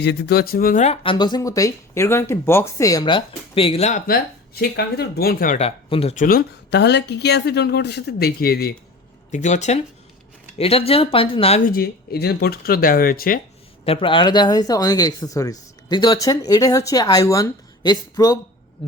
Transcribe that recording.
যে দেখতে পাচ্ছেন বন্ধুরা, আনবক্সিং করতেই এরকম একটি বক্সে আমরা পেয়ে গেলাম আপনার সেই কাঙ্ক্ষিত ড্রোন ক্যামেরাটা। বন্ধুরা, চলুন তাহলে কী কী আছে ড্রোন ক্যামেরাটার সাথে দেখিয়ে দিই। দেখতে পাচ্ছেন, এটার যেন পানিতে না ভিজে এই জন্য প্রোটেক্টর দেওয়া হয়েছে। তারপর আরও দেওয়া হয়েছে অনেক অ্যাক্সেসরিজ। দেখতে পাচ্ছেন, এটাই হচ্ছে i1S Pro।